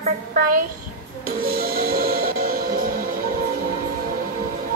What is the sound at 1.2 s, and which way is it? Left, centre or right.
Music, right.